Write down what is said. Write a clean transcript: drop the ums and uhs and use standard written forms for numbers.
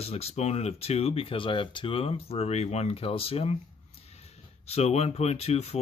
An exponent of 2 because I have 2 of them for every 1 calcium. So 1.24